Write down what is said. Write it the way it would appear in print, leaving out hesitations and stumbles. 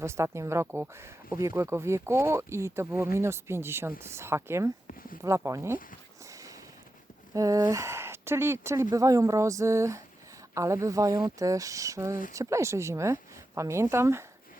W ostatnim roku ubiegłego wieku i to było minus 50 z hakiem w Laponii. Czyli bywają mrozy, ale bywają też cieplejsze zimy. Pamiętam.